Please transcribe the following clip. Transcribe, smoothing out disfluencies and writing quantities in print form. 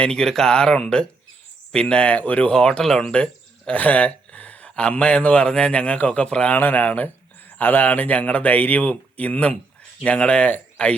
എനിക്കൊരു കാറുണ്ട്, പിന്നെ ഒരു ഹോട്ടലുണ്ട്. അമ്മ എന്ന് പറഞ്ഞാൽ ഞങ്ങൾക്കൊക്കെ പ്രാണനാണ്. അതാണ് ഞങ്ങളുടെ ധൈര്യവും ഇന്നും ഞങ്ങളുടെ.